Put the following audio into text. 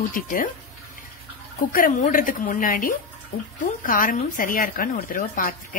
ஊத்திட்டு குக்கரை மூடுறதுக்கு முன்னாடி உப்பும் காரமும் சரியா இருக்கான்னு ஒரு தடவை பார்த்துருக்கேன்.